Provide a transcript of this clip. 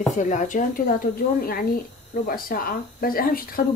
بالثلاجة. انتو إذا تردون يعني ربع ساعة، بس اهم شي تخلوه.